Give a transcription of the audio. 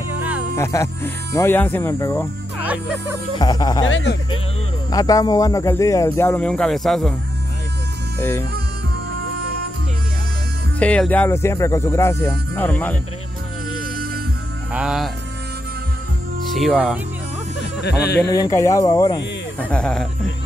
No, Yancy me pegó. Ay, ya vengo. No, estábamos jugando aquel día, el diablo me dio un cabezazo. Sí. Sí, el diablo siempre con su gracia, normal. Ah, sí va. Vamos, viene bien callado ahora. Sí.